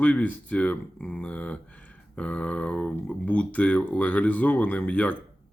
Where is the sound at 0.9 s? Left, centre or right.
Left.